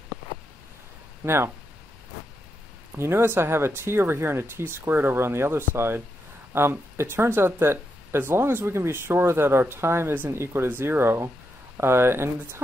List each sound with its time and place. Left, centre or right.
1.2 s speech: right
3.0 s speech: right
10.1 s speech: right